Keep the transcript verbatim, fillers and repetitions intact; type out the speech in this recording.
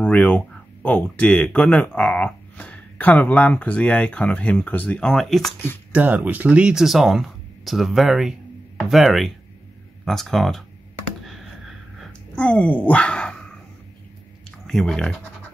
Real. Oh dear, got no R. Kind of lamb because the A, kind of him because the I. It's a dud, which leads us on to the very, very last card. Ooh. Here we go.